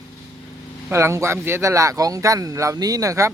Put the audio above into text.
พลังความเสียสละของท่านเหล่านี้นะครับ